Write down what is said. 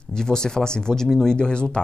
De você falar assim, vou diminuir, deu resultado.